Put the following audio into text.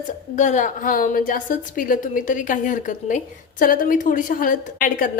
गरा हा म्हणजे असंच पिलं तुम्ही तरी काही हरकत नाही. चला तर मी थोडीशी हळद ॲड करणार.